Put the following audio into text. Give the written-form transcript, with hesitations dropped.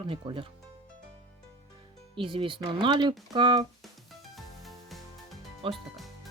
Чорний колір. І, звісно, наліпка ось така.